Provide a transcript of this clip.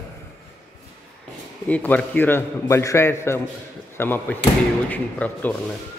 И квартира большая сама по себе и очень просторная.